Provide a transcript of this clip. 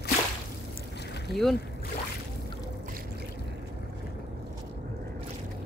Yun.